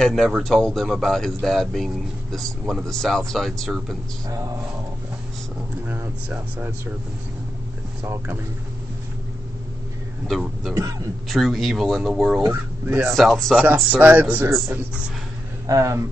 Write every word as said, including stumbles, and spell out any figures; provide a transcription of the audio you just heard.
Had never told them about his dad being this one of the South Side Serpents. Oh, okay. So No, it's Southside Serpents. It's all coming. The the true evil in the world, the Yeah. South Side Southside Serpents. Serpents. Um,